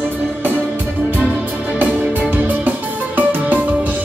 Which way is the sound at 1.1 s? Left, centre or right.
Right.